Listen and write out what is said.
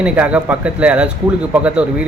பையனுக்காக பக்கத்தில், அதாவது ஸ்கூலுக்கு பக்கத்தில் ஒரு வீடு.